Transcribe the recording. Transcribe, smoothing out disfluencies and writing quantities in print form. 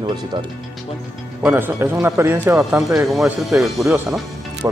Universitario. Bueno, es una experiencia bastante, ¿cómo decirte?, curiosa, ¿no?